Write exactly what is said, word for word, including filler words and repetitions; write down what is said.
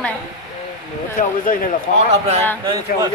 Này. Nó theo cái dây này là khóa. Đập này. Vâng. Theo.